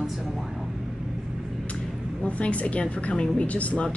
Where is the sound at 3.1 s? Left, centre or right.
Left.